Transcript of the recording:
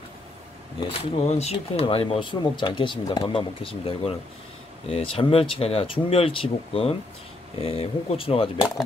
예, 술은 CU편에 많이 먹어 술을 먹지 않겠습니다. 밥만 먹겠습니다. 이거는 예, 잔멸치가 아니라 중멸치 볶음, 예, 홍고추 넣어가지고 매콤.